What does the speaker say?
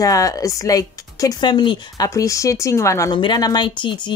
It's like Cat family appreciating vanhu vanomira naMai Titi.